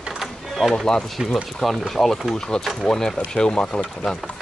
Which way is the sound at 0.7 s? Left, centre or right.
Centre.